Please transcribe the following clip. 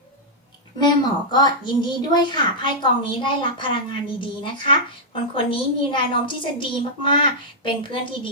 แม่หมอก็ยินดีด้วยค่ะไพ่กองนี้ได้รับพลังงานดีๆนะคะ คนคนนี้มีแนวโน้มที่จะดีมากๆ เป็นเพื่อนที่ดี